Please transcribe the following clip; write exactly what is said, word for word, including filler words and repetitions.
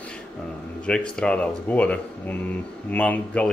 Džeki strādā uz goda, un man galīgi.